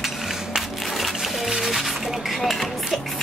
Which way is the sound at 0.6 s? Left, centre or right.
Centre.